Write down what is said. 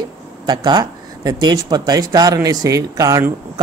ताका ते तेजपत्ताय स्टार अनेसे काण.